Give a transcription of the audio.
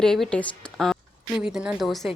Gravy taste. ನೀವು ಇದನ್ನು ದೋಸೆ.